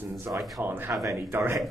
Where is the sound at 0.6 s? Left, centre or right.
Right.